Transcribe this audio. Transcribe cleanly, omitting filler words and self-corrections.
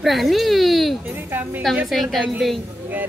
Berani. Ini kambing. Tongseng kambing.